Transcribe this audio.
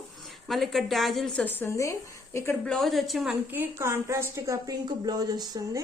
మళ్ళీ ఇక్కడ డాజిల్స్ వస్తుంది. ఇక్కడ బ్లౌజ్ వచ్చి మనకి కాంట్రాస్ట్ గా పింక్ బ్లౌజ్ వస్తుంది.